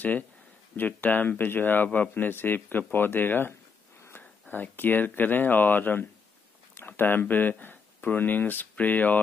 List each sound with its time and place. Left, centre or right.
0.7 s speech: left